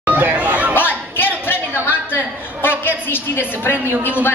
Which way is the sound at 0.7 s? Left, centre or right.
Left.